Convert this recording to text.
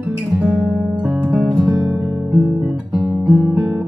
(no speech)